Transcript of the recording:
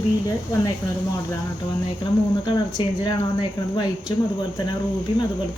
റൂബിയിൽ വന്നേക്കുന്ന ഒരു മോഡലാണ് കേട്ടോ വന്നേക്കുന്നത്. മൂന്ന് കളർ ചേഞ്ചിലാണ് വന്നേക്കുന്നത്. വൈറ്റും അതുപോലെ തന്നെ റൂബിയും അതുപോലെ.